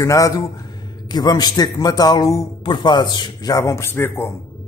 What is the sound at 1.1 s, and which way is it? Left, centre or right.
A man's voice, left.